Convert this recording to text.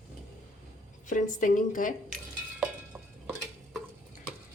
Friends, ತೆಂಗಿನಕಾಯಿ.